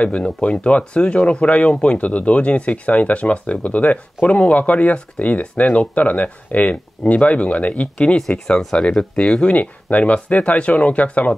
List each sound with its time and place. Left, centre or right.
0.0 s speech: centre